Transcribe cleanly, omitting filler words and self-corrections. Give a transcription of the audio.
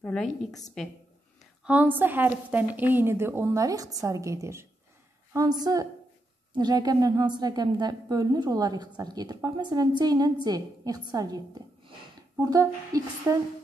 Bölək XB. Hansı hərfdən eynidir, onlar ixtisar gedir. Hansı rəqəmlə hansı rəqəmdə bölünür, onlar ixtisar gedir. Bax, məsələn, C ilə C ixtisar getdi. Burada X-dən